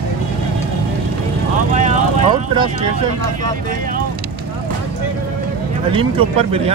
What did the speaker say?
Out station haleem के ऊपर बिरयानी।